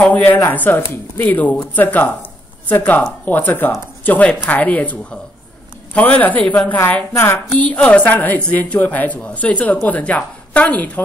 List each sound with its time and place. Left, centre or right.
0.0 s a woman's voice: left